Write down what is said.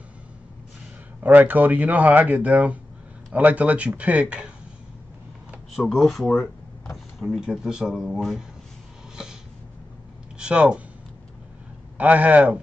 All right, Cody, you know how I get down. I like to let you pick, so go for it. Let me get this out of the way. So, I have